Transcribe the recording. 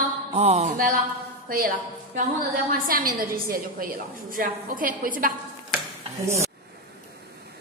哦。明白了，可以了。然后呢，再画下面的这些就可以了，是不是？OK，回去吧。